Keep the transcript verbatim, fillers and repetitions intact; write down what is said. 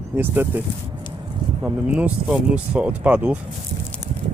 Niestety mamy mnóstwo, mnóstwo odpadów.